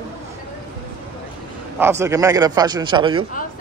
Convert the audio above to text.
Officer, can I get a fashion shot of you?